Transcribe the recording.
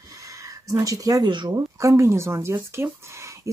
Значит, я вяжу комбинезон детский.